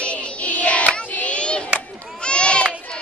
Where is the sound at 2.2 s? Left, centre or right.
Left.